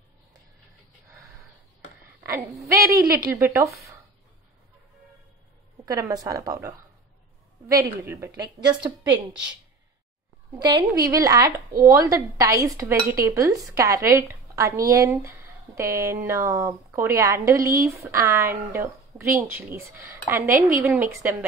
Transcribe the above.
And very little bit of garam masala powder. Very little bit, like just a pinch. Then we will add all the diced vegetables, carrot, onion, then coriander leaf and green chilies, and then we will mix them well.